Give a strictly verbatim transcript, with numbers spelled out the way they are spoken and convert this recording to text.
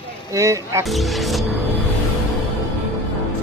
এ এক।